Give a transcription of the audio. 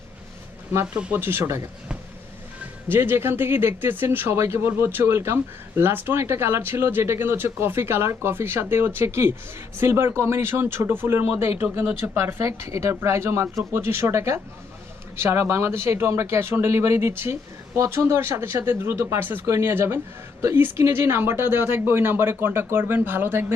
মাত্র 2500 টাকা। যে যেখান থেকেই দেখতেছেন সবাইকে বলবো হচ্ছে welcome. Last one একটা কালার ছিল, যেটা কিন্তু হচ্ছে কফি কালার, কফির সাথে হচ্ছে কি সিলভার কম্বিনেশন, ছোট ফুলের মধ্যে, এটাও কিন্তু হচ্ছে পারফেক্ট। এটার প্রাইসও মাত্র 2500 টাকা। সারা বাংলাদেশে এটাও আমরা cash on delivery দিচ্ছি। পছন্দ হওয়ার সাথে সাথে দ্রুত পারচেস করে নিয়ে যাবেন। তো স্ক্রিনে যে নাম্বারটা দেওয়া থাকবে ওই নাম্বারে কন্ট্যাক্ট করবেন। ভালো থাকবেন।